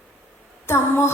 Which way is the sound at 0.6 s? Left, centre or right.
Left.